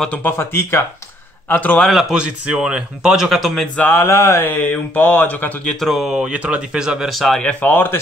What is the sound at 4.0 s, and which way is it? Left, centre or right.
Speech, left.